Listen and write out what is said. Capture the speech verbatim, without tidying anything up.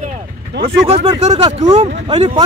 रसूखस पे कर कम।